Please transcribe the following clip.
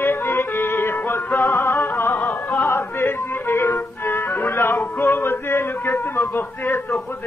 Xwesa bêjî û lawko wezêl ketime bextê te Xwedê.